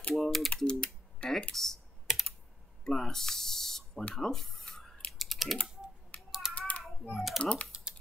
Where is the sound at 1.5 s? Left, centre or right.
Centre.